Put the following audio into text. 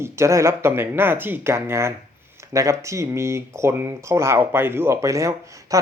จะได้รับตำแหน่งหน้าที่การงาน นะครับที่มีคนเข้าลาออกไปหรือออกไปแล้วถ้า